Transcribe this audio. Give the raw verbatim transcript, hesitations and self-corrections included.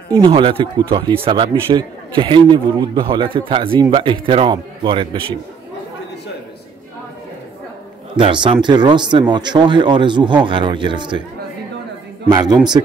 این حالت کوتاهی سبب می‌شه که حین ورود به حالت تعظیم و احترام وارد بشیم. در سمت راست ما چاه آرزوها قرار گرفته. مردم سه.